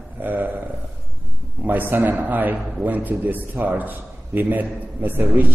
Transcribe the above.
My son and I went to this church. We met Mr. Rich.